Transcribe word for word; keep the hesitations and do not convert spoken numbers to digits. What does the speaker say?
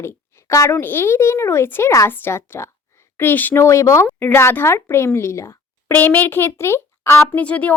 কারণ এই দিন রয়েছে রাসযাত্রা, কৃষ্ণ এবং রাধার প্রেমলীলা। প্রেমের ক্ষেত্রে আপনি যদি।